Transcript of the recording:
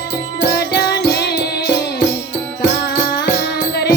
ગઢને કાંગરે.